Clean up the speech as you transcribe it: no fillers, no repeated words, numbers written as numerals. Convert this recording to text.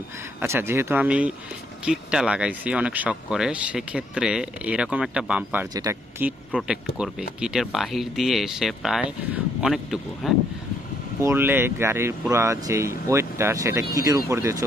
আচ্ছা, যেহেতু আমি কিটটা লাগাইছি অনেক শখ করে, সেক্ষেত্রে এরকম একটা বাম্পার যেটা কিট প্রোটেক্ট করবে, কিটের বাহির দিয়ে এসে প্রায় অনেকটুকু, হ্যাঁ, পড়লে গাড়ির পুরো যেই ওয়েটটা সেটা কিটের উপর দিয়ে।